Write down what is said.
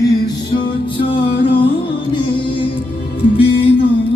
চরণে।